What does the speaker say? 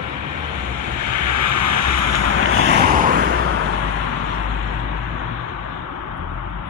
(no speech)